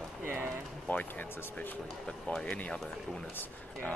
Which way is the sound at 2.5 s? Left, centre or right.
Left.